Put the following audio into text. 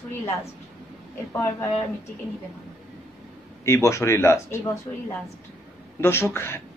Last, এরপর আর মেয়েটিকে নিবে না। এই বছরই লাস্ট। এই বছরই লাস্ট। দর্শক,